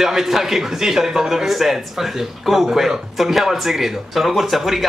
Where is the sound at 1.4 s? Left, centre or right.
Centre.